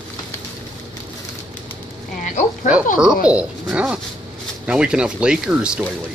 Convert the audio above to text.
And, oh, purple. Oh, purple. Yeah. Now we can have Lakers doilies.